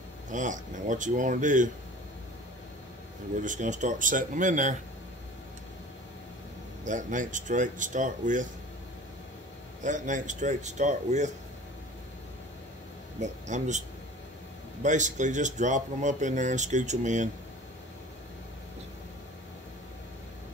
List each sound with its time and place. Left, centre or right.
0.3 s speech: right
3.3 s speech: right
6.8 s speech: right
9.8 s speech: right
13.2 s speech: right